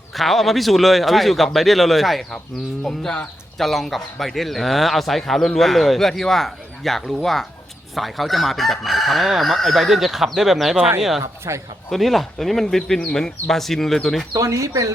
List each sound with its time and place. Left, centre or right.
0.1 s a man's voice: centre
2.8 s speech: centre
3.6 s a man's voice: centre
11.5 s a man's voice: right
11.9 s a man's voice: centre
14.3 s speech: right